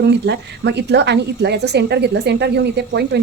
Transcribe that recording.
घेतला. मग इथलं आणि इथलं याचं सेंटर घेतलं. सेंटर घेऊन इथे 0.20.